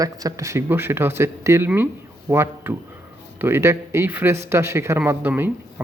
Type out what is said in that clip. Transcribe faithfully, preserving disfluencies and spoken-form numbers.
স্ট্রাকচারটা শিখবো, সেটা হচ্ছে "Tell me what to." তো এটা, এই ফ্রেজটা শেখার মাধ্যমেই।